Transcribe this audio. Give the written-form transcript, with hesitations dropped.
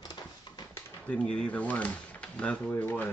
Didn't get either one. Not the way we wanted.